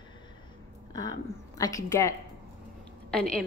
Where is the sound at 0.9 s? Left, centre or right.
Centre.